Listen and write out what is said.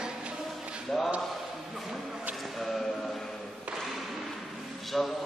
Là, j'avance.